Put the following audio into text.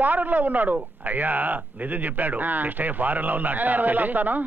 Foreign లో ఉన్నాడు. అయ్యా నిజం చెప్పాడు, కృష్ణయ్య ఫారెన్ లో ఉన్నాడు. నేను వెళ్ళొస్తాను.